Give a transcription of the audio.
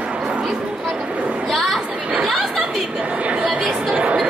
Γεια σταθείτε, γεια σταθείτε. Δηλαδή εσείς τώρα.